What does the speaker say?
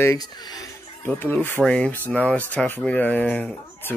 Legs, built the little frame. So now it's time for me to